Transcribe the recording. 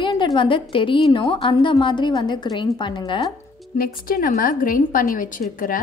Coriander வந்து தெரியணும், அந்த மாதிரி வந்து கிரைண்ட் பண்ணுங்கள். நெக்ஸ்ட்டு நம்ம கிரைண்ட் பண்ணி வச்சுருக்கிற